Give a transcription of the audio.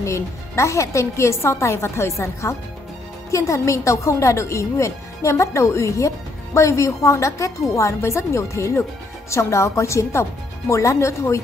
Nên đã hẹn tên kia so tài vào thời gian khác. Thiên thần minh tộc không đạt được ý nguyện nên bắt đầu uy hiếp, bởi vì Hoàng đã kết thù oán với rất nhiều thế lực, trong đó có chiến tộc. Một lát nữa thôi.